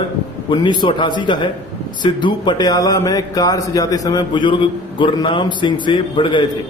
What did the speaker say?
1988 का है। सिद्धू पटियाला में कार से जाते समय बुजुर्ग गुरनाम सिंह से भिड़ गए थे।